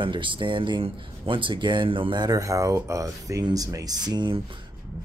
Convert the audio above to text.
Understanding. Once again, no matter how things may seem,